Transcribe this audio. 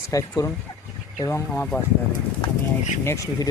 Subscribe করুন এবং আমার পাশে থাকবেন। আমি নেক্সট ভিডিও।